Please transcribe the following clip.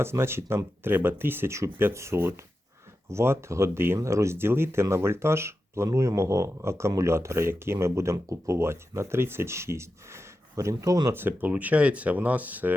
Значить, нам треба 1500 Вт годин розділити на вольтаж плануємого акумулятора, який ми будемо купувати, на 36. Орієнтовно це виходить в нас.